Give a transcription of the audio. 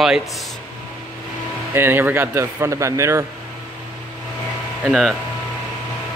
Lights. And here we got the front of my mirror and the